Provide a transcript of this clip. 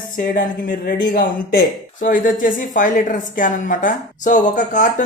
చేయడానికి మీరు రెడీగా ఉంటే, సో ఇది వచ్చేసి 5 లీటర్స్ can అనమాట. సో ఒక కార్టన్.